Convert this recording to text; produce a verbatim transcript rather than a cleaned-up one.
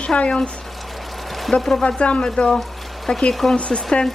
Mieszając, doprowadzamy do takiej konsystencji.